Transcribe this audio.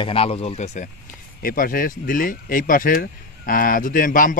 দেখেন আলো জ্বলতেছে। এই পাশে দিলে এই পাশের যদি আমি বাম।